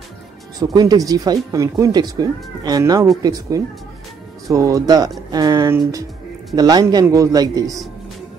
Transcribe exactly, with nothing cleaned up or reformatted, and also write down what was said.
So queen takes g five, I mean queen takes queen, and now rook takes queen. So the and the line can goes like this.